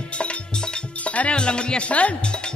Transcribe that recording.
अरे लंगुरिया सुन।